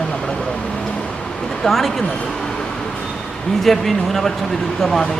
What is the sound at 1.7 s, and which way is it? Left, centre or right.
Speech, centre.